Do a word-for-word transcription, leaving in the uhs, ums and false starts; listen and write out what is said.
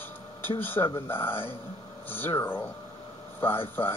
two seven nine, zero five five.